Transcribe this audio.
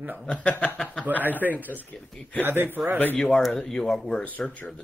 No, but I think Just kidding. I think for us, but you were a searcher of the